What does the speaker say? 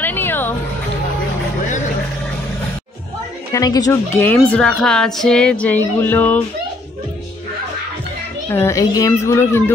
নিও। এখানে কিছু গেমস রাখা আছে, যেইগুলো এই গেমসগুলো কিন্তু।